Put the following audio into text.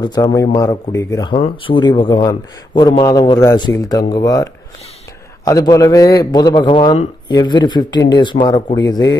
சமயம் மாறக்கூடிய கிரகம். சூரிய பகவான் ஒரு மாதம் ஒரு ராசியில் தங்குவார். அதுபோலவே புத பகவான் எவ்ரி 15 டேஸ் மாறக்கூடியது.